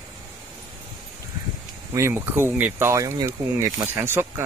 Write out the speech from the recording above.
Nguyên một khu nghiệp to giống như khu nghiệp mà sản xuất.